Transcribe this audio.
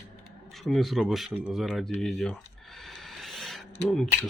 Що не зробиш заради відео. Ну, нічого.